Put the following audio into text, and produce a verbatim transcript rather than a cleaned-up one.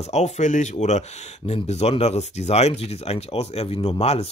Auffällig oder ein besonderes Design. Sieht jetzt eigentlich aus eher wie ein normales.